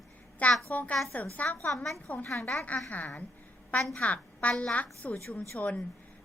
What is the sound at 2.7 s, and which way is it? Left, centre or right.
Speech, left.